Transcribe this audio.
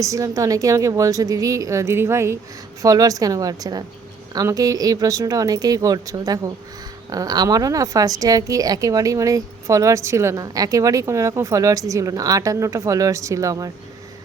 এসেছিলাম, তো অনেকেই আমাকে বলছো, দিদি দিদিভাই ফলোয়ার্স কেন বাড়ছে না? আমাকে এই প্রশ্নটা অনেকেই করছো। দেখো, আমারও না ফার্স্টে আর কি একেবারেই মানে ফলোয়ার্স ছিল না, একেবারেই কোনো রকম ফলোয়ার্সই ছিল না। 58টা ফলোয়ার্স ছিল আমার।